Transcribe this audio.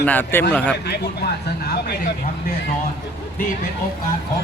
หน้าเต็มแล้วครับ มีบุญวาสนาไม่ได้ทำแน่นอน นี่เป็นโอกาสของ